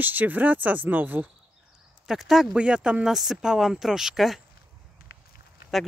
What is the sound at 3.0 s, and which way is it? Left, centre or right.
Speech, centre.